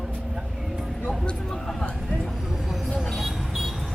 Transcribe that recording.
옆으로 좀만 가면 안 돼?